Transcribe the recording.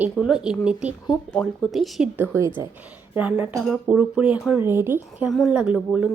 এগুলো এমনিতেই খুব অল্পতেই সিদ্ধ হয়ে যায়। রান্নাটা আমার পুরোপুরি এখন রেডি। কেমন লাগলো বলুন?